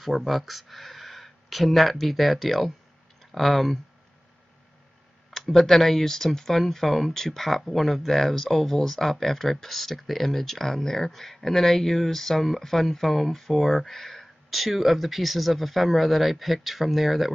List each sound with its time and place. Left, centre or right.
0.0 s speech: centre
5.3 s speech: centre